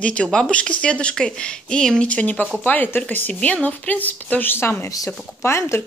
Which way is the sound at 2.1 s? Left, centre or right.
Left.